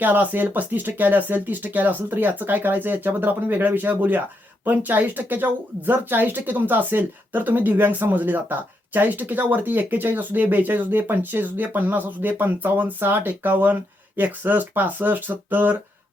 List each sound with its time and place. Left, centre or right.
0.0 s speech: right